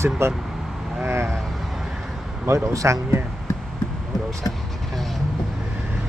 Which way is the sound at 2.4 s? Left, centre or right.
Right.